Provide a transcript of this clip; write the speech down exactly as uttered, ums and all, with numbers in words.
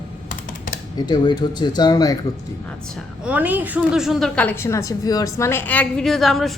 এটা ওয়েট হচ্ছে চার আনা এক রত্তি। আচ্ছা, অনেক সুন্দর সুন্দর কালেকশন আছে ভিউয়ার্স, মানে এক ভিডিওতে আমরা।